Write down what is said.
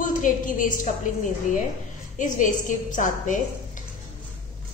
Thread की waste coupling मिल रही है इस वेस्ट के साथ में।